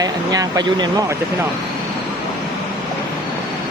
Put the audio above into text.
อันย่างไปยูเนียนมอลล์จ้ะพี่น้อง